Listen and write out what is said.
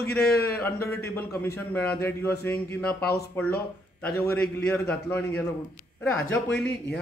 कितें under the table commission मेळ्ळा that you are saying की ना पावस पडलो ताजे वयर एक लेयर घातलो आनी गेलो म्हूण. अरे हाज्या पयलीं.